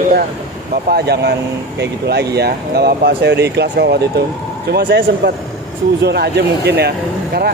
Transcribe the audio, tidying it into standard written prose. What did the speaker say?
Bapak jangan kayak gitu lagi ya. Nggak apa-apa, saya udah ikhlas kok waktu itu. Cuma saya sempat suzon aja mungkin ya, karena.